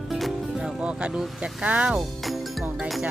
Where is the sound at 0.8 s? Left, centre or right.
Centre.